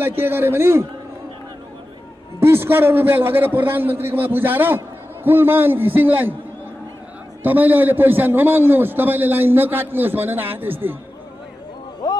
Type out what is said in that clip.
के गरे भने 20 करोड रुपियाँ लगेर प्रधानमन्त्रीकोमा बुझाएर कुलमान घिसिङलाई तपाईँले अहिले पैसा नमाग्नुहोस्, तपाईँले लाइन नकाट्नुहोस् भनेर आदेश दिए।